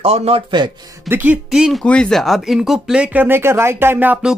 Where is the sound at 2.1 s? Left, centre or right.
Centre.